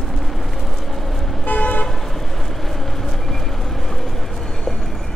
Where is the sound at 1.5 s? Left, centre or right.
Left.